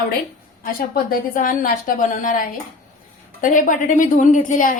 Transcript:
आवडेल अशा पद्धतीचा हा नाश्ता बनवणार आहे. तर हे बटाटे मी धुवून घेतलेले आहे.